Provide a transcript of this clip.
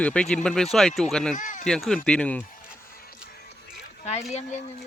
ซื้อไปกินเพิ่นไปซอยจุกันเที่ยงคืนตีหนึ่ง ไปเลี้ยงเลี้ยงเลี้ยง